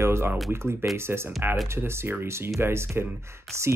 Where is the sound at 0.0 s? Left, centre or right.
Right.